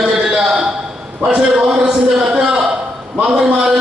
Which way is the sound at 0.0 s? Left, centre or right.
Centre.